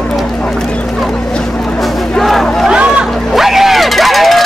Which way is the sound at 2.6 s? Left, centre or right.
Right.